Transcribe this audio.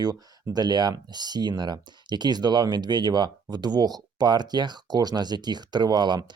Для Сіннера, який здолав Медведєва в двох партіях, кожна з яких тривала.